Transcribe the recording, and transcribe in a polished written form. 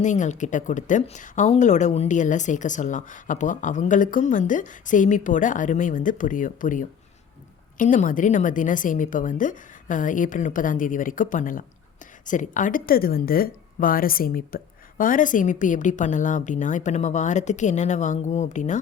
குழந்தைங்கள்கிட்ட கொடுத்து அவங்களோட உண்டியலில் சேர்க்க சொல்லலாம். அப்போது அவங்களுக்கும் வந்து சேமிப்போட அருமை வந்து புரியும். இந்த மாதிரி நம்ம தின சேமிப்பை வந்து ஏப்ரல் 30ஆம் தேதி வரைக்கும் பண்ணலாம். சரி, அடுத்தது வந்து வார சேமிப்பு. வார சேமிப்பு எப்படி பண்ணலாம் அப்படின்னா, இப்போ நம்ம வாரத்துக்கு என்னென்ன வாங்குவோம் அப்படின்னா,